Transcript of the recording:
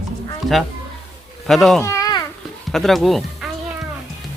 자, 받아. 받으라고. 아니야.